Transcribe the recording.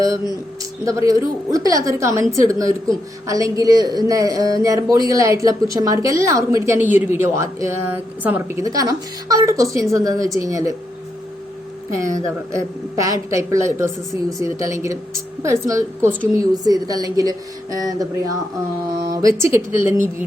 എന്താ പറയുക, ഒരു ഉളുപ്പില്ലാത്തൊരു കമൻസ് ഇടുന്നവർക്കും അല്ലെങ്കിൽ ഞരമ്പോളികളായിട്ടുള്ള പുരുഷന്മാർക്കും എല്ലാവർക്കും വേണ്ടിയിട്ടാണ് ഈ ഒരു വീഡിയോ സമർപ്പിക്കുന്നത്. കാരണം അവരുടെ ക്വസ്റ്റ്യൻസ് എന്താണെന്ന് വെച്ച് കഴിഞ്ഞാൽ, എന്താ പറയുക, പാഡ് ടൈപ്പുള്ള ഡ്രസ്സസ് യൂസ് ചെയ്തിട്ട്, അല്ലെങ്കിൽ personal costume use ചെയ്തിട്ട്, അല്ലെങ്കിൽ എന്താ പറയുക, വെച്ച് കെട്ടിട്ടല്ല നീ.